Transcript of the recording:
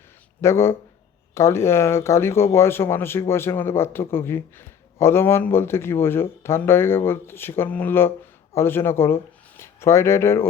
দেখো, কালিক বয়স ও মানসিক বয়সের মধ্যে পার্থক্য কী? অধমান বলতে কী বোঝো? থার্নডাইকের শিখন মূল্য আলোচনা করো। ফ্রয়েডের।